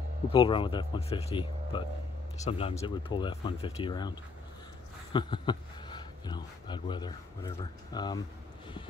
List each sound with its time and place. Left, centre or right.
0.3 s speech: centre
5.1 s speech: centre